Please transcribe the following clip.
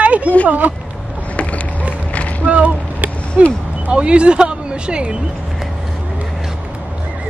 Paper. Well, I'll use the other machine.